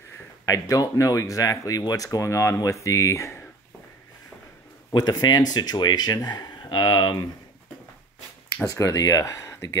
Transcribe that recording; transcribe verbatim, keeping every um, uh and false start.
I don't know exactly what's going on with the with the fan situation. Um, let's go to the, uh, the